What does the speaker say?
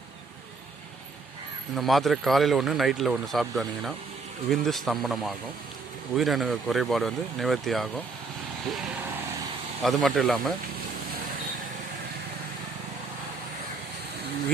இந்த மாத்திரை காலையில் ஒன்று, நைட்டில் ஒன்று சாப்பிட்டு வந்தீங்கன்னா விந்து ஸ்தம்பனமாகும், உயிரணு குறைபாடு வந்து நிவர்த்தி ஆகும். அது மட்டும் இல்லாமல்.